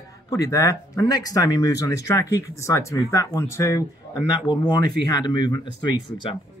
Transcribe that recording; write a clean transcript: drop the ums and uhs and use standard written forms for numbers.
Put it there, and next time he moves on this track, he could decide to move that one 2 and that one 1 if he had a movement of 3, for example.